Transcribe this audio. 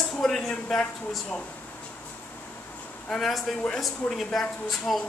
Escorted him back to his home. And as they were escorting him back to his home,